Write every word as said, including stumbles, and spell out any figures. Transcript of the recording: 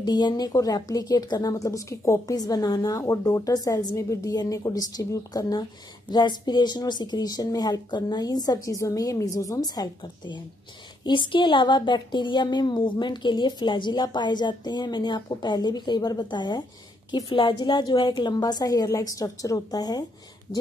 DNA को replicate करना, मतलब उसकी कॉपीज बनाना और डॉटर सेल्स में भी डीएनए को डिस्ट्रीब्यूट करना, रेस्पिरेशन और सिक्रीशन में हेल्प करना, इन सब चीज़ों में ये मेसोसोम्स हेल्प करते हैं। इसके अलावा बैक्टीरिया में मूवमेंट के लिए फ्लैजिला पाए जाते हैं। मैंने आपको पहले भी कई बार बताया है कि फ्लैजिला जो है एक लंबा सा hair like structure होता है।